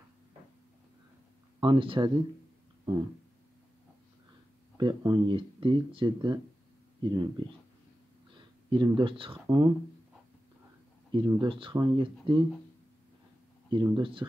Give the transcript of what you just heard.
A neçədir? 10. B 17, C də 21. 24 çıx 10, 24 çıx 17, 24 çıx.